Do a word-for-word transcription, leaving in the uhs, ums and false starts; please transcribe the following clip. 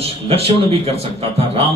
लक्ष्मण भी कर सकता था, राम।